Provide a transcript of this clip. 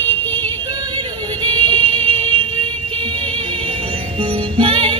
गुरुदेव के।